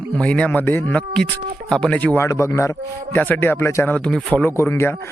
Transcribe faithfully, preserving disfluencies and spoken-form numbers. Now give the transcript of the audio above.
महिन्यामध्ये नक्कीच आपण याची वाट बघणार. त्यासाठी आपल्या चॅनल तुम्ही फॉलो करून घ्या.